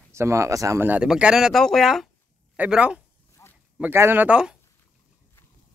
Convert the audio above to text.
Sa mga kasama natin. Magkano na to, kuya? Ay bro? Magkano na to?